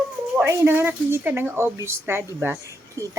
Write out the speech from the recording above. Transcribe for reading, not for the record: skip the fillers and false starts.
More. Ayun na nga, nakikita na nga, obvious na, di ba? Kita.